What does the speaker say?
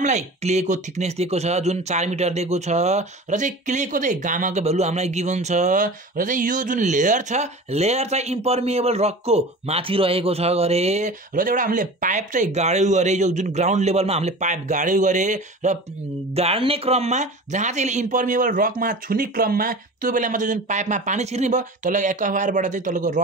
हामीलाई क्लेको थिकनेस दिएको छ जुन 4 मिटर दिएको छ र चाहिँ क्लेको चाहिँ गामाको भ्यालु हामीलाई गिभन छ र चाहिँ यो जुन लेयर छ, लेयर चाहिँ इम्पर्मिएबल रकको माथि रहेको छ गरे र चाहिँ एउटा हामीले पाइप चाहिँ गाड्यौँ गरे, यो जुन ग्राउन्ड लेभलमा हामीले पाइप गाड्यौँ गरे र गाड्ने क्रममा जहाँ चाहिँ इम्पर्मिएबल रकमा छुने क्रममा त्यो बेलामा चाहिँ जुन पाइपमा पानी छिर्ने भयो, तल एक्वाफायरबाट चाहिँ तलको।